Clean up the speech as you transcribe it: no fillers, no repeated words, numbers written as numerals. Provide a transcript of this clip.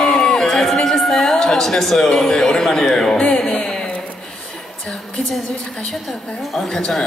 잘 지내셨어요? 잘 지냈어요. 네, 오랜만이에요. 네네. 자, 괜찮으세요? 잠깐 쉬었다 할까요? 아, 괜찮아요.